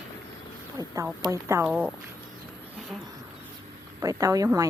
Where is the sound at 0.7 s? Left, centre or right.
Centre.